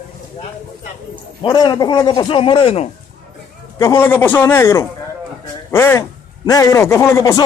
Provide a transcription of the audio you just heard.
Moreno, ¿qué fue lo que pasó, Moreno? ¿Qué fue lo que pasó, negro? ¿Eh? Negro, ¿qué fue lo que pasó?